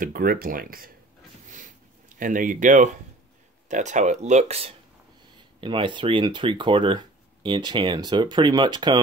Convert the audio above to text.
The grip length. And there you go. That's how it looks in my 3 3/4 inch hand. So it pretty much